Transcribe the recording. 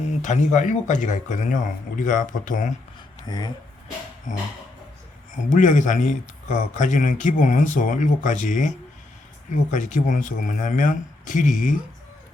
단위가 7가지가 있거든요. 우리가 보통 물리학의 단위가 가지는 기본 원소 7가지, 7가지 기본 원소가 뭐냐면 길이,